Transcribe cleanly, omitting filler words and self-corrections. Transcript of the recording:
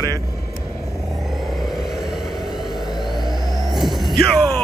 Yo!